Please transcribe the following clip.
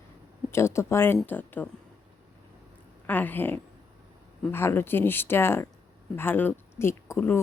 যত পারেন তত। আর হ্যাঁ, ভালো জিনিসটার ভালো দিকগুলো।